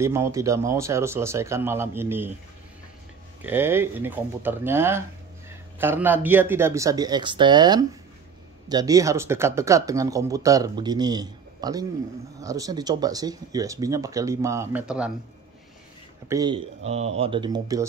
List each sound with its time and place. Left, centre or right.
0.0 s speech: centre
3.4 s speech: centre
16.3 s speech: centre